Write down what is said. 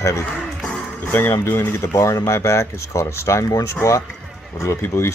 Heavy. The thing that I'm doing to get the bar into my back is called a Steinborn squat, which is what people used